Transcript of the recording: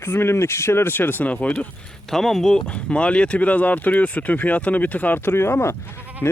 30 milimlik şişeler içerisine koyduk. Tamam, bu maliyeti biraz artırıyor, sütün fiyatını bir tık artırıyor ama